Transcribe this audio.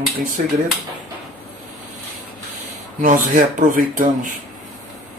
Não tem segredo. Nós reaproveitamos.